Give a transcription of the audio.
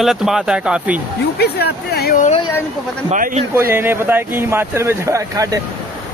गलत बात है काफी। यूपी से आते हैं और या इनको पता नहीं। भाई इनको ये नहीं पता है कि हिमाचल में जो है खड्ड।